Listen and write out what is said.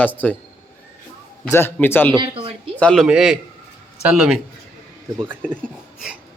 असतोय. जा, मी चाललो. चाललो मी, ए चाललो मी. ते बघ.